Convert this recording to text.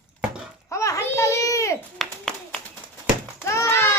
হবে হাততালি।